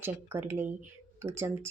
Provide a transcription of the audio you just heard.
Check કરી લઈએ. તો ચમચી.